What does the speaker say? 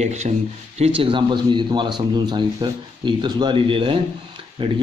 Reaction. हेच examples मी जे तुम्हाला समजून सांगितलं ते इथंसुद्धा लिहिलेलं आहे. It.